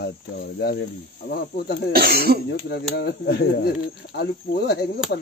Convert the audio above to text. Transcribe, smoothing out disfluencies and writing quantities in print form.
Tu, jangan sekali. Abang apo tang nyo viral-viral. Iya. Ah, lupo lah, heng tu.